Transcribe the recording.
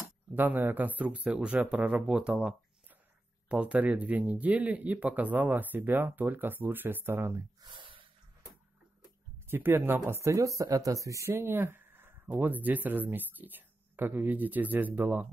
Данная конструкция уже проработала 1,5-2 недели и показала себя только с лучшей стороны. Теперь нам остается это освещение вот здесь разместить. Как вы видите, здесь была